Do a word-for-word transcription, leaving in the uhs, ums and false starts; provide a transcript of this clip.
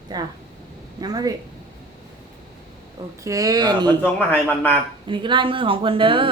จ้ะยังมาพี่ โอเค นี่ เออเพิ่นส่งมาให้มันมา อันนี้คือลายมือของคนเด้อ